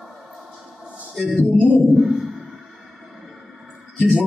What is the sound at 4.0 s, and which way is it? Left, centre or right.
Speech, right.